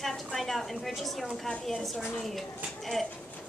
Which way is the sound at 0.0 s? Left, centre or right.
Centre.